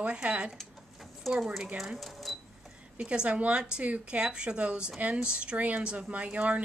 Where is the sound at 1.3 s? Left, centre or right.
Centre.